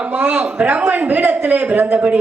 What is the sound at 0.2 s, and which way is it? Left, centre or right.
A man's voice, right.